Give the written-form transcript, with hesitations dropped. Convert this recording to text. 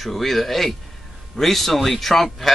True either. Hey, recently Trump